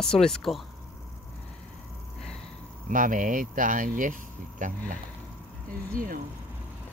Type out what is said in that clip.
Sulisko. Mami, ta jezdí tamhle. Jezdí, no.